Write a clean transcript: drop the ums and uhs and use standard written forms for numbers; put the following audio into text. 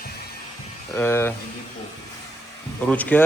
Ручки.